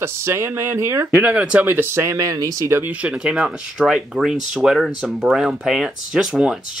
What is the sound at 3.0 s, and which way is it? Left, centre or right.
Speech, centre.